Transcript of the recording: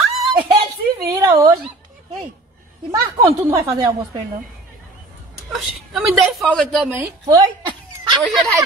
Ele se vira hoje. Ei, e Marconi, tu não vai fazer almoço pra ele, não? Oxi, eu me dei folga também. Foi? Hoje ele vai.